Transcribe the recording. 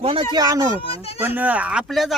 कोणाची आणू, पण आपल्याच.